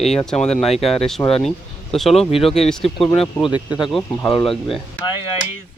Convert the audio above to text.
এই হচ্ছে আমাদের নায়িকা রেশমা রানী। তো চলো ভিডিওকে স্কিপ করবে না, পুরো দেখতে থাকো, ভালো লাগবে। Hi guys.